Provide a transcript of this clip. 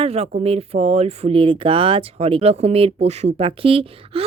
রকমের ফল ফুলের গাছ, হরেক রকমের পশু পাখি।